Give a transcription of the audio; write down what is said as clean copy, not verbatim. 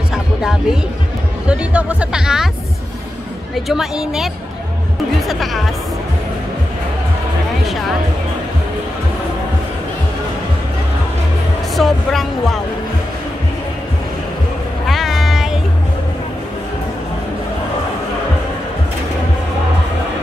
Sa Abu Dhabi. So dito ako sa taas. Medyo mainit. View sa taas. Ayan siya. Sobrang wow. Hi!